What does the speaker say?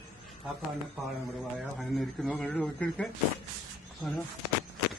ആ കാണുന്ന പാളം ഇവിടെ വായ എന്നിരിക്കുന്നു.